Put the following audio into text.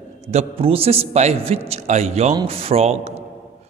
The process by which a young frog